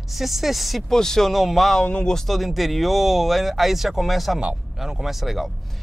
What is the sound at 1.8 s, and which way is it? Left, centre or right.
Speech, centre.